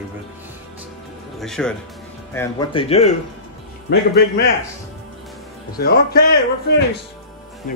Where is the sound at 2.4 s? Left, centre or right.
Centre.